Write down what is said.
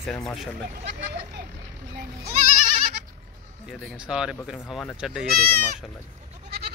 करें माशाल्लाह। ये देखें सारे बकरे में हवाना चड्डे, ये देखें माशाल्लाह जी।